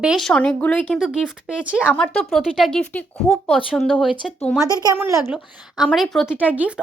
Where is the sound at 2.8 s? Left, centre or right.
Left.